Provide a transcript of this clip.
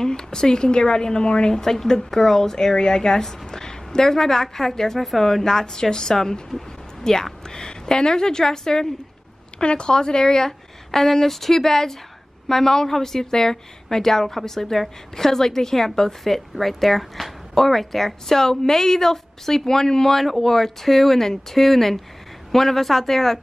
So you can get ready in the morning. It's like the girls' area, I guess. There's my backpack, there's my phone. That's just some, yeah. Then there's a dresser and a closet area. And then there's two beds. My mom will probably sleep there. My dad will probably sleep there because like they can't both fit right there or right there. So maybe they'll sleep one and one or two and then two and then one of us out there. That